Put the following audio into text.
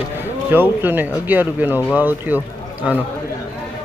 1411 રૂપિયાનો ભાવ થયો આનો.